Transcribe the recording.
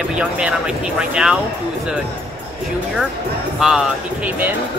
I have a young man on my team right now who's a junior. He came in.